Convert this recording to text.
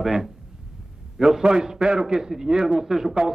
Bem. Eu só espero que esse dinheiro não seja o